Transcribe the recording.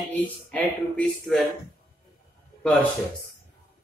Each at ₹12 per shares.